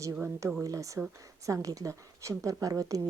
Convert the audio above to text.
जिवंत होईल असं सांगितलं. शंकर पार्वतींनी.